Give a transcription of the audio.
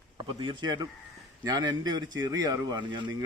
അപ്പോൾ തീർച്ചയായിട്ടും ഞാൻ എന്റെ ഒരു ചെറിയ അറിവാണ് ഞാൻ നിങ്ങൾ.